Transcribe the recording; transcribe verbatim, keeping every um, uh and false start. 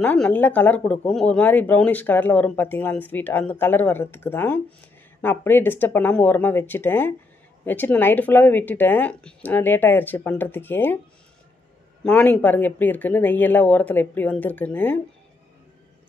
நல்ல கலர் கொடுக்கும். ஒரு மாதிரி ப்ரௌனிஷ் கலரில் வரும் பார்த்தீங்களா அந்த ஸ்வீட், அந்த கலர் வர்றதுக்கு தான் நான் அப்படியே டிஸ்டர்ப் பண்ணாமல் ஓரமாக வச்சுட்டேன். வச்சுட்டு நான் நைட்டு ஃபுல்லாகவே விட்டுட்டேன். ஆனால் லேட் ஆயிடுச்சு பண்ணுறதுக்கே. மார்னிங் பாருங்கள் எப்படி இருக்குன்னு, நெய்யெல்லாம் ஓரத்தில் எப்படி வந்திருக்குன்னு.